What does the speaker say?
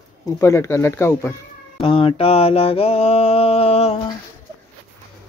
ऊपर लटका, लटका ऊपर। कांटा लगा।